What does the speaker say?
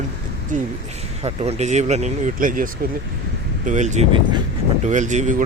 GB. ఆ 20 జీబీలో నేను utilise చేసుకుంది 12 జీబీ. ఆ 12 జీబీ కూడా.